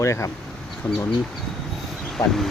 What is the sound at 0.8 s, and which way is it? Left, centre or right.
Speech, left.